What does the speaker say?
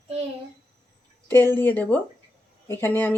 তেল দিয়ে দেব। এখানে আমি